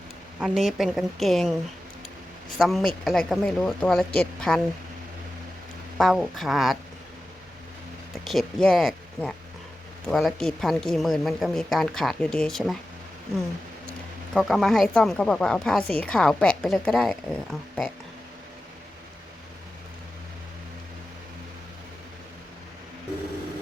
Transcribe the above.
อันนี้เป็นกางเกง ซัมมิกอะไรก็ไม่รู้ตัวละ7,000เป้าขาด ตะเข็บแยกเนี่ย ตัวละกี่พันกี่หมื่นมันก็มีการขาดอยู่ดีใช่ไหม เขาก็มาให้ซ่อมเขาบอกว่าเอาผ้าสีขาวแปะไปเลยก็ได้ เออเอาแปะ